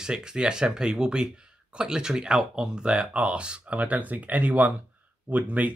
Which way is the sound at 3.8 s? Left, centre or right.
Right.